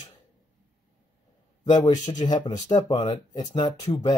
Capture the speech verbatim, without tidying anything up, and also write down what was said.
That way, should you happen to step on it, it's not too bad.